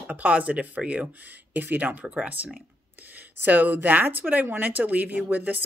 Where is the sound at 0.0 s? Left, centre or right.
Right.